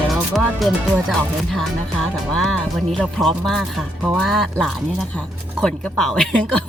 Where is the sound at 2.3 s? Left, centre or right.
Centre.